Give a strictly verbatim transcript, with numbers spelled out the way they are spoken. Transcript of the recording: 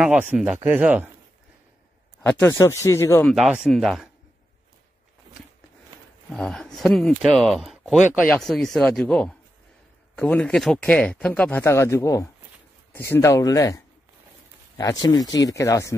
왔습니다. 그래서 어쩔 수 없이 지금 나왔습니다. 아, 손, 저, 고객과 약속이 있어가지고 그분이 이렇게 좋게 평가 받아가지고 드신다고 그럴래 아침 일찍 이렇게 나왔습니다.